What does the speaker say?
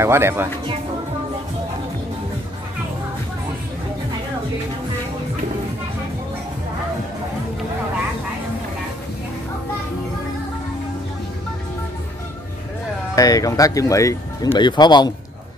Quá đẹp rồi. Đây, công tác chuẩn bị pháo bông.